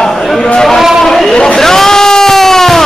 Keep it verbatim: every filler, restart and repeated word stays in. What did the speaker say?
Bra!